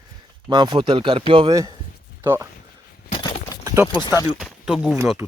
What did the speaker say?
Mam fotel karpiowy. To kto postawił to gówno tutaj?